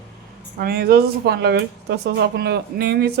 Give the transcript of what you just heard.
आणि जसं जसं पाणी लागेल तसंच आपण नेहमीच.